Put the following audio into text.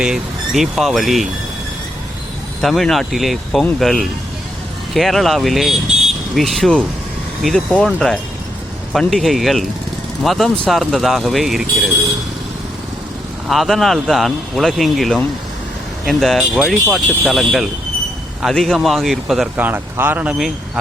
தீபாவளி, தமிழ்நாட்டிலே பொங்கல், கேரளாவிலே விஷு, இது போன்ற பண்டிகைகள் மதம் சார்ந்ததாகவே இருக்கிறது. அதனால்தான் உலகெங்கிலும் இந்த வழிபாட்டு தலங்கள் அதிகமாக இருப்பதற்கான காரணமே.